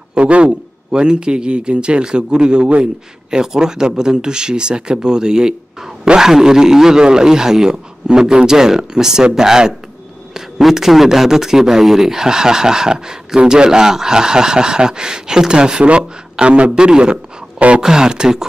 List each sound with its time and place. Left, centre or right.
0.1 s a man's voice: right